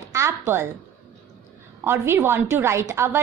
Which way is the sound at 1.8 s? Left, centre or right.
Centre.